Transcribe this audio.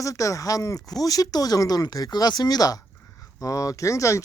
때는 한 90도 정도는 될 것 같습니다. 굉장히.